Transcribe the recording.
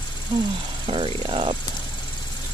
Oh, hurry up.